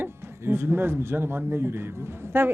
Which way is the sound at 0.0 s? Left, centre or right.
Right.